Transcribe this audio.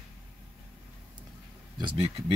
Just be